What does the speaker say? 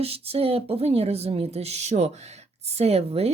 Ж це повинні розуміти, що це ви.